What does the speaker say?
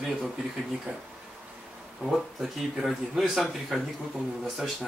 Этого переходника. Вот такие пироги. Ну и сам переходник выполнен достаточно.